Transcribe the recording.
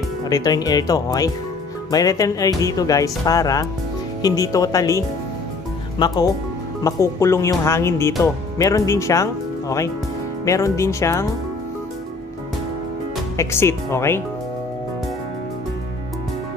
Return air to, okay? May return air dito guys para hindi totally makukulong yung hangin dito. Meron din siyang, okay? Meron din siyang exit, okay?